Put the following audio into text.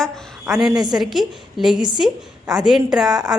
అని అనేసరికి లెగిసి అదేంట్రా?